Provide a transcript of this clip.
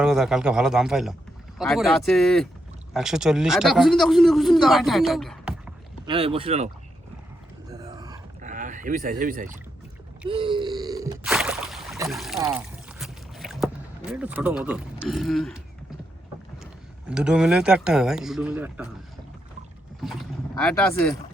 কালকে ভালো দাম পাইলাম। আরেকটা আছে। 140 টাকা। খুশি দাও, খুশি দাও, খুশি দাও। আরেকটা, আরেকটা, আরেকটা। হ্যাঁ, বসে নাও। Heavy size, heavy size. একটু ছোট মতো। দুটো মিলে তো একটা হবে ভাই। দুটো মিলে একটা হবে। আরেকটা আছে।